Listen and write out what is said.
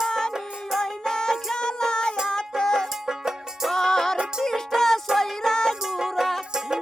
আমি ওই না খেলায়াতে তোর পৃষ্ঠা সইরা গুড়া।